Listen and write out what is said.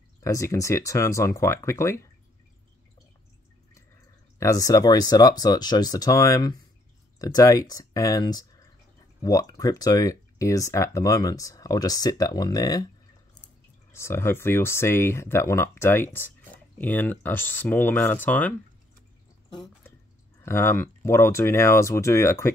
As you can see, it turns on quite quickly. Now, as I said, I've already set up, so it shows the time, the date, and what crypto is at the moment. I'll just sit that one there. So hopefully you'll see that one update in a small amount of time. What I'll do now is we'll do a quick